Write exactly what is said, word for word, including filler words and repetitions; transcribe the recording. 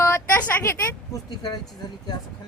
तसा घेते. कुस्ती खेळायची झाली की असं खाली.